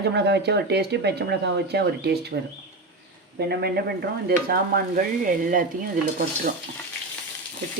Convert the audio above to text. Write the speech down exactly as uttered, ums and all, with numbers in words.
மிளகாய் வச்சா ஒரு டேஸ்ட்டு, பச்சை மிளகாய் வச்சா ஒரு டேஸ்ட் வரும். இப்போ நம்ம என்ன பண்ணுறோம், இந்த சாமான்கள் எல்லாத்தையும் இதில் கொட்டுறோம். கொட்டி.